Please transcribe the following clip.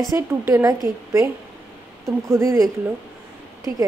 ऐसे टूटे ना केक पे, तुम खुद ही देख लो, ठीक है।